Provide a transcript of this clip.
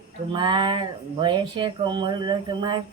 তোমার বয়সে কম হইল তোমার।